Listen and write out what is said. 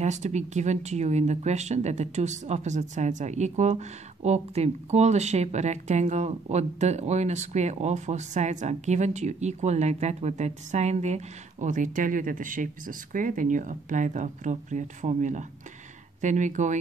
Has to be given to you in the question that the two opposite sides are equal, or they call the shape a rectangle, or in a square, all four sides are given to you equal like that with that sign there, or they tell you that the shape is a square, then you apply the appropriate formula. Then we're going